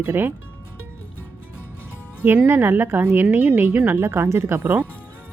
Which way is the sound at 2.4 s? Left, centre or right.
Right.